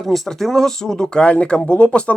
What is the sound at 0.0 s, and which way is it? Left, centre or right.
Speech, centre.